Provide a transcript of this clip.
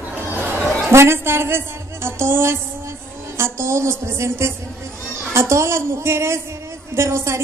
Buenas tardes a todas, a todos los presentes, a todas las mujeres de Rosario.